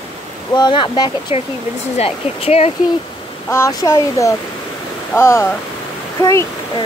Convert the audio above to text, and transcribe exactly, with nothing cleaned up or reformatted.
Well, not back at Cherokee, but this is at Cherokee. Uh, I'll show you the uh, Creek.